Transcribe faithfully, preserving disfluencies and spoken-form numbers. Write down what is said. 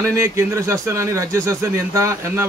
माननीय केंद्र शासन आणि राज्य शासन यांना यांना.